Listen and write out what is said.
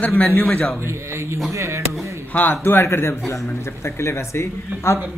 अंदर मेन्यू में जाओगे, ये हो गया, ऐड हो गया। हाँ, दो ऐड कर दिया फिलहाल मैंने जब तक के लिए वैसे ही। अब।